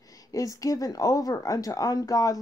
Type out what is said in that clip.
is given over unto ungodly.